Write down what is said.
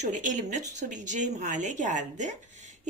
Şöyle elimle tutabileceğim hale geldi.